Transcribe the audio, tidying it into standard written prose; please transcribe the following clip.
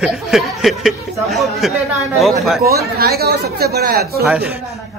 सबको पीस लेना है ना। कौन खाएगा वो सबसे बड़ा है।